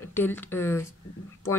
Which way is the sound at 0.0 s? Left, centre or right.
Centre.